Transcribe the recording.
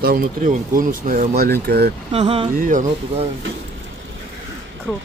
Там внутри он конусная, маленькая. Ага. И оно туда. Круто.